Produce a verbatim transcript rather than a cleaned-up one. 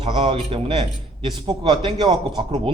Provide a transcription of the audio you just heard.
다가가기 때문에 이제 스포크가 당겨갖고 밖으로 못.